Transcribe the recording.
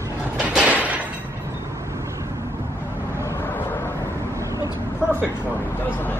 Looks perfect for me, doesn't it?